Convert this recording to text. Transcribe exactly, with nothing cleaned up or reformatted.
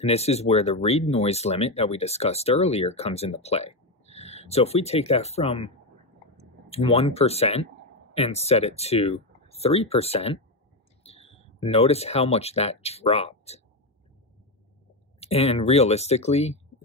And this is where the read noise limit that we discussed earlier comes into play. So if we take that from one percent and set it to three percent, notice how much that dropped. And realistically,